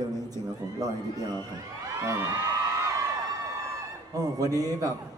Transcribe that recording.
ยวนี้จริงๆครับผมรออีกนิดเดียวครับผมได้ไหม โอ้วันนี้แบบ